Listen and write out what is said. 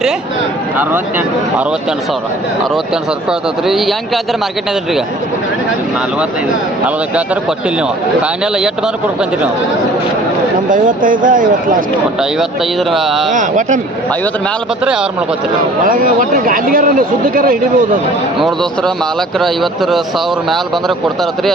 ರೀ? 68. 68,000, 68,000 ರೂಪಾಯಿ ಹೇಳ್ತೈತ್ರಿ. ಈಗ ಹೆಂಗೆ ಕೇಳ್ತಾರೆ ಮಾರ್ಕೆಟ್ನಾಗ ಈಗ? 45. 40 ಕೇಳ್ತಾರೆ, ಕೊಟ್ಟಿಲ್ಲ ನೀವು. ಫೈನಲ್ ಎಷ್ಟು ಬಂದ್ರೆ ಕೊಡ್ಕೊಂತೀರಿ ನೀವು? ನಮ್ದು 55, 50 ಲಾಸ್ಟ್. ಒಟ್ಟು 55ರ. ಒಟ್ಟ. 50ರ ಮ್ಯಾಲೆ ಬಂದ್ರೆ ಯಾರು ಮಾಡ್ಕೋತೀರಿ? ಒಳಗೆ ಒಟ್ಟು ಅಲ್ಲಿಗಾರ ಸುದ್ದಕ್ಕಾರ ಹಿಡಿಬೋದು ಅದು. ನೋಡಿ ದೋಸ್ತರ, ಮಾಲಕರ 50,000 ಮ್ಯಾಲ ಬಂದ್ರೆ ಕೊಡ್ತಾರತ್ರಿ.